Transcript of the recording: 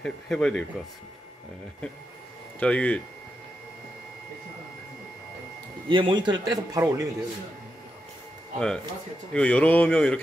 해봐야 될 것 같습니다. 예. 자, 이게 얘 모니터를 떼서 바로 올리면 돼요. 예. 이거 여러 명 이렇게.